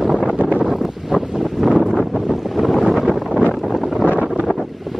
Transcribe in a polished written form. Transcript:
(no speech)